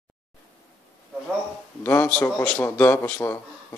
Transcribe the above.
Нажал? Да, все, пошла. Да, пошла.